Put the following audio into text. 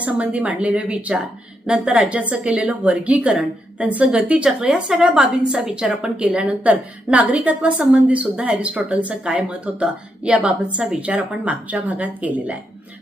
संबंधी मांडलेले विचार, नंतर राज्याचं केलेलं वर्गीकरण, त्यांचं गतिचक्र, या सगळ्या बाबींचा विचार आपण केल्यानंतर नागरिकत्वासंबंधी सुद्धा ॲरिस्टॉटलचं काय मत होतं याबाबतचा विचार आपण मागच्या भागात केलेला आहे.